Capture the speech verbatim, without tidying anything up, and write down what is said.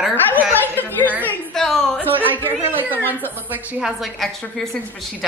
I would like the piercings though. So I get her like the ones that look like she has like extra piercings, but she doesn't.